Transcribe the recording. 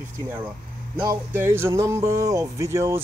15 era. Now there is a number of videos.